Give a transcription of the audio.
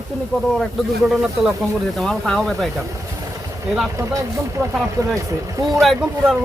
তুমি কত বড় একটা দুর্ঘটনার তো লক্ষণ করে যেতাম, আমার পাও ব্যথা। এটা এই রাস্তাটা একদম পুরো খারাপ করে রাখছে, পুরো একদম পুরো।